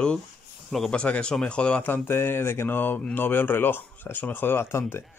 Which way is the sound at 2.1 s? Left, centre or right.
Left.